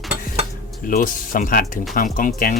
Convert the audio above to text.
รู้สัมผัสถึงความก้องแก๊ง